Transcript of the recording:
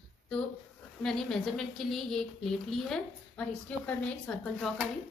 तो मैंने मेजरमेंट के लिए ये एक प्लेट ली है और इसके ऊपर मैं एक सर्कल ड्रॉ करी।